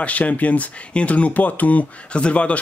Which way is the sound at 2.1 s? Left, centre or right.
Left.